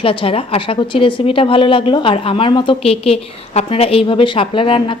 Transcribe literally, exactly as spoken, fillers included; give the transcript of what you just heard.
ছাড়া। আশা করছি রেসিপিটা ভালো লাগলো। আর আমার মতো কে কে আপনারা এইভাবে শাপলা রান্না।